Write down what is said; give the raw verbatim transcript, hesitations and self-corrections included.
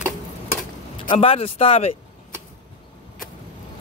I'm about to stop it.